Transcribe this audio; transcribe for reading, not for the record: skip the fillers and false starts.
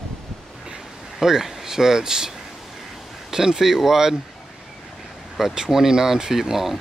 Okay, so it's 10 feet wide by 29 feet long.